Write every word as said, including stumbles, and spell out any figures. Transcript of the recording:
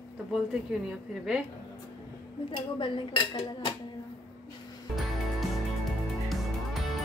तो बोलते क्यों नहीं हो फिर बे? मुझे लगा उबलने के बाद कलर आ जाएगा।